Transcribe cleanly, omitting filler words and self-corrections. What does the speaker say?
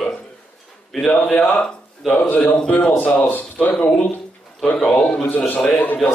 Bie de NVA, dao höbbe ze Jan Peumans zelfs trökgehaold oet zien chalet in